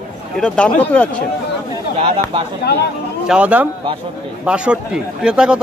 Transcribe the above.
এটার দাম কত যাচ্ছে? চাওয়া দাম 62। ক্রেতা কত?